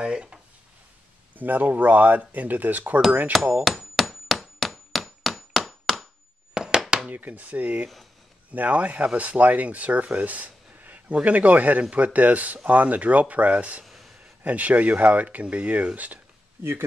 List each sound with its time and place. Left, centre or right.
0.0 s speech: centre
1.3 s speech: right
3.6 s hammer: centre
6.5 s a sound: centre
7.1 s speech: right
13.8 s a sound: centre
14.4 s speech: right